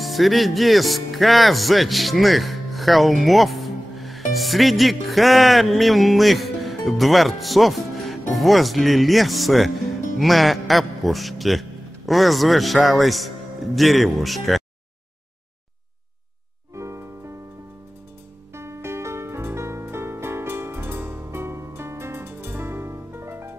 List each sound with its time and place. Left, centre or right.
0.0 s a man's voice: centre
16.7 s music: right
18.5 s music: right